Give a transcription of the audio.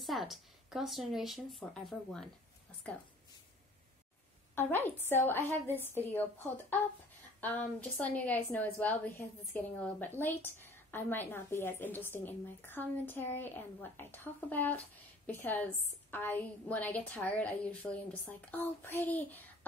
Out. Girls' Generation Forever One. Let's go. Alright, so I have this video pulled up. Just letting you guys know as well, because it's getting a little bit late, I might not be as interesting in my commentary and what I talk about, because when I get tired, I usually am just like, oh, pretty,